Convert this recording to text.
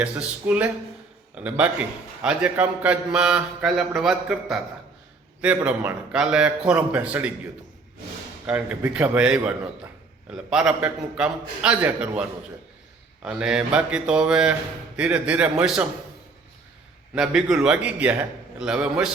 છે સ્કૂલે. અને બાકી આજે કામકાજમાં કાલે આપણે વાત કરતા હતા તે પ્રમાણે કાલે ખોરંભે સડી ગયું હતું, કારણ કે ભીખાભાઈ આવ્યા નહોતા, એટલે પારાપેકનું કામ આજે કરવાનું છે. અને બાકી તો હવે ધીરે ધીરે મોસમ ના બિગુલ વાગી ગયા હે, એટલે હવે મોસમ.